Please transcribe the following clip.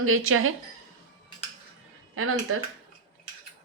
घ्यायची आहे. त्यानंतर.